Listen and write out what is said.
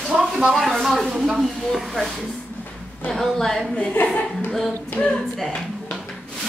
저렇게 말하면 얼마나 좋을까? More precious. My own life meant little to me today.